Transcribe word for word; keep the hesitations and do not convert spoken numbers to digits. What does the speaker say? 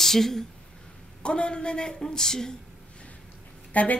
酒、この練習食べ。